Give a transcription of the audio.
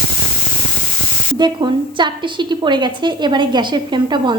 দেখুন 4টে সিটি পড়ে গেছে। এবারে গ্যাসের ফ্লেমটা বন্ধ।